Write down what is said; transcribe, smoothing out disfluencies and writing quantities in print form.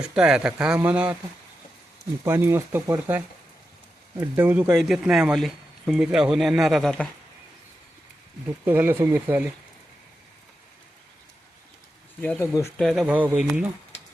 गोष्ट आहे आता, का म्हणावं आता. आणि पाणी मस्त पडत आहे. डवजू काही देत नाही आम्हाला. सुमित्रा होण्या नाराज आता, दुःख झालं सुमित्राले. ही आता गोष्ट आहे आता भावा बहिणींनो.